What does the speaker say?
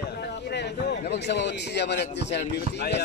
Na magsabaw siya man at siya.